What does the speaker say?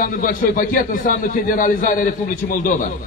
Большой пакет înseamnă federalizarea Republicii Moldova.